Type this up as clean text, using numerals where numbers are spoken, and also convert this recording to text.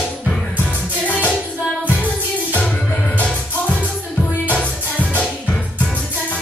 Boy, I'm feeling this vibe, I'm feeling getting stronger, baby. Hold me close and pull you closer as the beat drops. Hold me tight.